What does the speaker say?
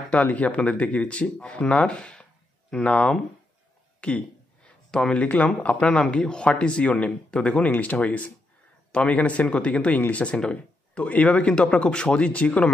একটা লিখে আপনাদের দেখিয়ে দিচ্ছি, আপনার নাম কি। তো আমি লিখলাম আপনার নাম কি, what is your name. তো দেখুন ইংলিশটা হয়ে গেছে। তো আমি এখানে সেন্ড করতে কিন্তু ইংলিশটা সেন্ড হবে। তো এইভাবে কিন্তু আপনারা খুব সহজেই যে কোনো